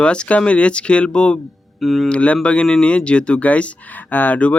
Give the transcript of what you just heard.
তো আজকে আমি রেস খেলবো ল্যাম্বরগিনি নিয়ে, যেহেতু গাইস দুবাই।